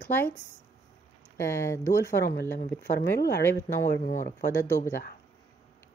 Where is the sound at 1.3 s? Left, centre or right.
Centre.